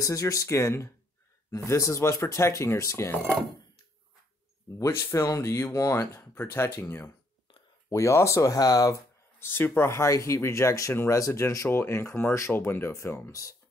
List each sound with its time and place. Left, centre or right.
0.0 s speech: left
4.7 s speech: left
9.4 s speech: left